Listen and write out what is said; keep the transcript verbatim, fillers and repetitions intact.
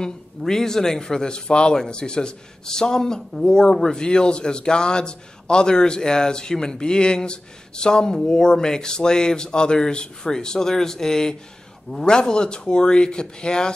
Reasoning for this following this. He says, some war reveals as gods, others as human beings. Some war makes slaves, others free. So there's a revelatory capacity.